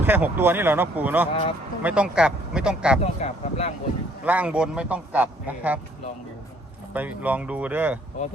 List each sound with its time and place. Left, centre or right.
0.0 s a man's voice: centre
1.3 s speech: centre
1.8 s a man's voice: centre
3.0 s speech: centre
4.2 s a man's voice: centre
6.9 s a man's voice: centre